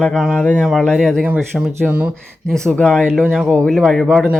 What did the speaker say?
കാണാതെ ഞാൻ വളരെയധികം വിഷമിച്ചു വന്നു. നീ സുഖമായല്ലോ. ഞാൻ കോവിലിൽ വഴിപാട്.